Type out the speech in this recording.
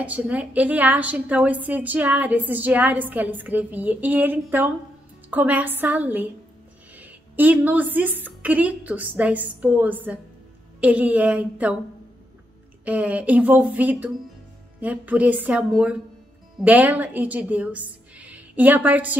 Né, ele acha então esse diário, esses diários que ela escrevia, e ele então começa a ler. E nos escritos da esposa, ele é então envolvido, né, por esse amor dela e de Deus. E a partir